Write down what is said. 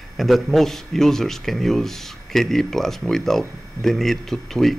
And that most users can use KDE Plasma without the need to tweak.